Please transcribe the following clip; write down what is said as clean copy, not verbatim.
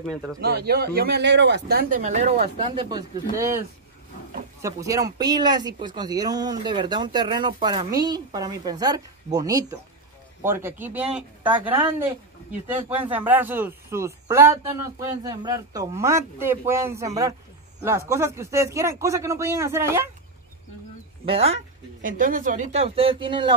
Mientras No, yo me alegro bastante, pues que ustedes se pusieron pilas y pues consiguieron de verdad un terreno para mí, para mi pensar, bonito. Porque aquí bien está grande y ustedes pueden sembrar sus plátanos, pueden sembrar tomate, pueden sembrar las cosas que ustedes quieran, cosas que no podían hacer allá, ¿verdad? Entonces ahorita ustedes tienen la